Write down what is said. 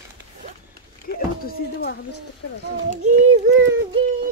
Ke tu si de wa ha sticker.